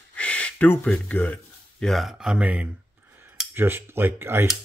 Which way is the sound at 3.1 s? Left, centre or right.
Right.